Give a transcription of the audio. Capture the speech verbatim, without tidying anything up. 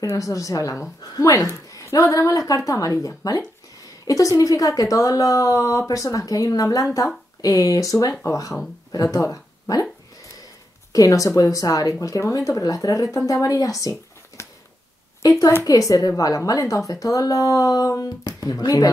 Pero nosotros sí hablamos. Bueno, luego tenemos las cartas amarillas, ¿vale? Esto significa que todas las personas que hay en una planta eh, suben o bajan, pero todas, ¿vale? Que no se puede usar en cualquier momento, pero las tres restantes amarillas sí. Esto es que se resbalan, ¿vale? Entonces todos los Imagina.